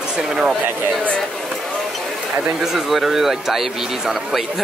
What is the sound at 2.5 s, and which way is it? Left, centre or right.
Speech, centre.